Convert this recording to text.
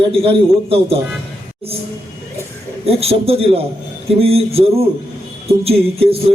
या ठिकाणी होत नव्हता. एक शब्द दिला की मी जरूर तुमची ही केस.